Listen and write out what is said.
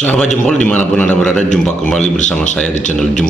Sahabat jempol dimanapun Anda berada, jumpa kembali bersama saya di channel Jempol.